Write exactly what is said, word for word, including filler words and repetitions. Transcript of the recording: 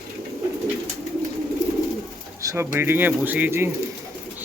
সব ব্রিডিংয়ে বসিয়েছি।